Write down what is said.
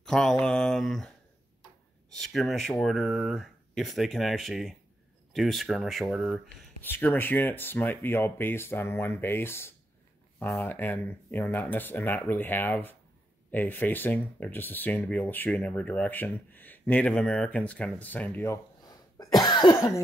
Column, skirmish order, if they can actually do skirmish order. Skirmish units might be all based on one base, and you know, not really have a facing. They're just assumed to be able to shoot in every direction. Native Americans, kind of the same deal.